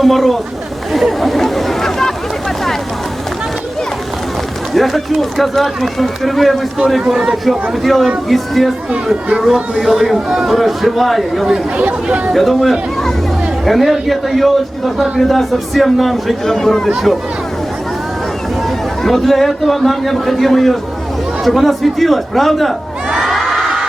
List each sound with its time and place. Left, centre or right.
0.0 s speech: centre
4.7 s speech: centre
7.1 s speech: centre
7.4 s speech: centre
9.7 s speech: centre
11.8 s speech: right
12.3 s speech: centre
19.0 s speech: centre
23.1 s crowd: centre